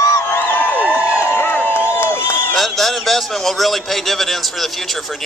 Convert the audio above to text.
That investment will really pay dividends for the future for New